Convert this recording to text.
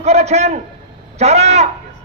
করেছেন, যারা।